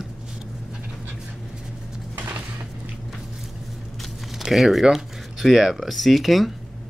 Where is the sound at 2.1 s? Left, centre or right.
Right.